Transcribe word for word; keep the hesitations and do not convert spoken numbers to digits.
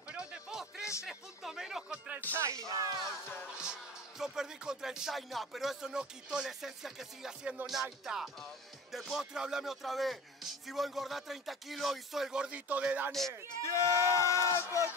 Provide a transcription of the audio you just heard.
Pero de postre, tres puntos menos contra el Zaina. Yo perdí contra el Zaina, pero eso no quitó la esencia que sigue haciendo Naita. De postre, háblame otra vez. Si vos engordás treinta kilos y soy el gordito de Danet. ¡Tiempo!